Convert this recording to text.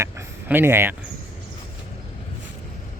ไม่เหนื่อยอ่ะ